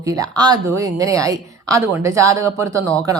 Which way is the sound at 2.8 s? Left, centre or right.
Centre.